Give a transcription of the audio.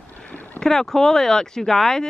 Look at how cool it looks, you guys.